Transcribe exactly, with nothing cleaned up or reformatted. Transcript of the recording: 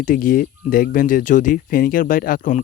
গিয়ে দেখবেন যে যদি ফেনিকার ব্লাইট আক্রমণ।